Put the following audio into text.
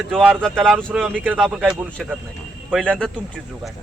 जो अर्ज त्याला अनुसरून आम्ही केलं तर आपण काही बोलू शकत नाही. पहिल्यांदा तुमची चूक आहे.